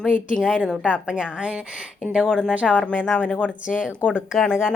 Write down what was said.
Waiting ആയിരുന്നു കേട്ടോ. അപ്പം ഞാൻ എന്റെ കൊടുന്ന ഷവർമയിൽ നിന്ന് അവന് കുറച്ച് കൊടുക്കുകയാണ്. കാരണം.